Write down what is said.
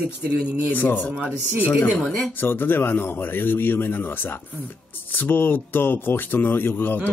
てきてるように見えるやつもあるし、絵でもね。そう、例えばほら、有名なのはさ、壺とこう人の横顔と。